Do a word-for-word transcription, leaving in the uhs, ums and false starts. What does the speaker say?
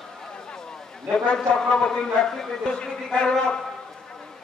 Nripen Chakraborty নেতৃত্বে দুষ্কৃতিকারীরা।